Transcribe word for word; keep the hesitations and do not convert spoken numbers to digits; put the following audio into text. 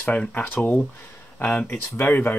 Phone at all. Um, it's very, very